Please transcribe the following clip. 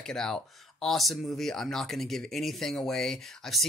it out. Awesome movie. I'm not going to give anything away. I've seen